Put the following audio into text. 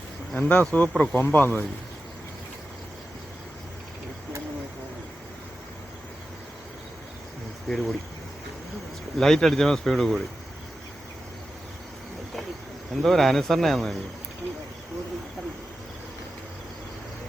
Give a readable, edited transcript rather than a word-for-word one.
എന്താ സൂപ്പർ കൊമ്പാന്ന് നോക്കി. സ്പീഡ് കൂടി. ലൈറ്റ് അടിച്ചപ്പോൾ സ്പീഡ് കൂടി. എന്തോ ഒരു അനുസരണയാന്ന് നോക്കി.